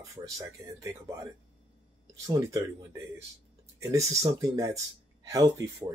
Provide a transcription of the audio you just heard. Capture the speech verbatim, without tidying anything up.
For a second and think about it. It's only thirty-one days. And this is something that's healthy for